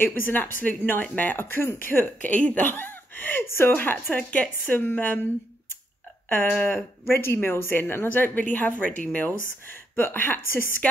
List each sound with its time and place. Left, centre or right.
0.0 s speech: left
1.4 s speech: left
2.2 s speech: left
2.7 s speech: left
3.4 s speech: left
3.7 s speech: left
4.2 s speech: left